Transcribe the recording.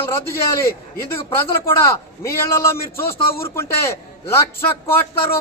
రద్దు చేయాలి. ఇందుకు ప్రజలు కూడా మీ ఇళ్లలో మీరు చూస్తా ఊరుకుంటే 1,00,000 కోట్ల.